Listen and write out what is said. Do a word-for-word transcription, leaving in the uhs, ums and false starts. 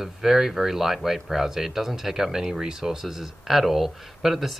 A very, very lightweight browser. It doesn't take up many resources at all, but at the